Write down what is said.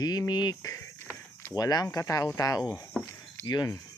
Tahimik, walang katao-tao. Yun.